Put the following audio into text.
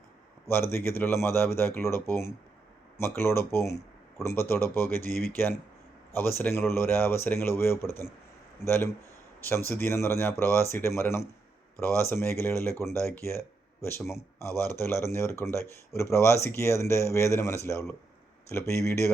വാർദ്ധക്യത്തിലുള്ള മാതാപിതാക്കളോടൊപ്പവും മക്കളോടൊപ്പവും കുടുംബത്തോടൊപ്പമൊക്കെ ജീവിക്കാൻ അവസരങ്ങളുള്ളവർ ആ അവസരങ്ങൾ ഉപയോഗപ്പെടുത്തണം. എന്തായാലും ഷംസുദ്ദീൻ എന്ന് പറഞ്ഞ ആ പ്രവാസിയുടെ മരണം പ്രവാസ മേഖലകളിലൊക്കെ ഉണ്ടാക്കിയ വിഷമം ആ വാർത്തകൾ അറിഞ്ഞവർക്കുണ്ടായി ഒരു പ്രവാസിക്ക് അതിന്റെ വേദന മനസ്സിലാവുള്ളൂ. ചിലപ്പോൾ ഈ വീഡിയോ.